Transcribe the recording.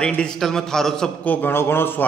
Digital में थारो सबको घणो घणो स्वागत।